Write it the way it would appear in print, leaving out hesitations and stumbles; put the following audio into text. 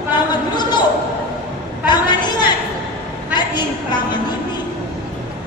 Pamaglutu, pamaningat, at ing pamangipi.